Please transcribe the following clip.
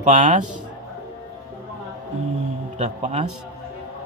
Pas. Udah pas.